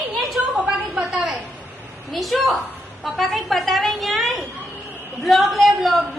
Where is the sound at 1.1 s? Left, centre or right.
Centre.